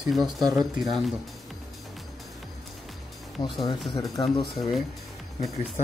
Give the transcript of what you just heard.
Sí lo está retirando. Vamos a ver si acercando se ve el cristal.